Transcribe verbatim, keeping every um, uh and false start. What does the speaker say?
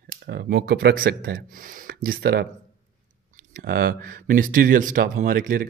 मौक़िफ़ रख सकता है। जिस तरह मिनिस्टीरियल स्टाफ हमारे क्लरिकल।